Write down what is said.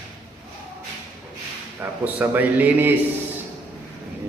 Tapos sabay linis.